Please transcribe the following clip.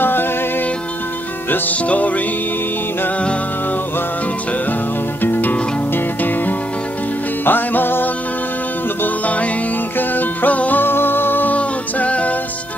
This story now I'll tell. I'm on the blanket protest.